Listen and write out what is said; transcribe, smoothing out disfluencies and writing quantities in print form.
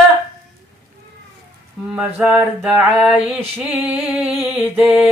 مزار د عایشې دی.